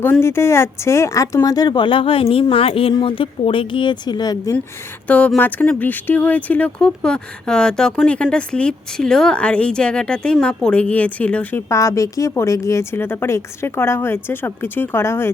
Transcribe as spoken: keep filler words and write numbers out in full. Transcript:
আগুন দিতে যাচ্ছে। আর তোমাদের বলা হয়নি, মা এর মধ্যে পড়ে গিয়েছিল একদিন। তো মাঝখানে বৃষ্টি হয়েছিল খুব, তখন এখানটা স্লিপ ছিল আর এই জায়গাটাতেই মা পড়ে গিয়েছিল, সেই পা বেঁকিয়ে পড়ে গিয়েছিল। তারপর এক্স রে করা হয়েছে, সব কিছুই করা হয়েছে।